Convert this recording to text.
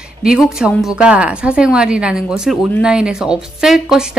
미국 정부가 사생활이라는 것을 온라인에서 없앨 것이다.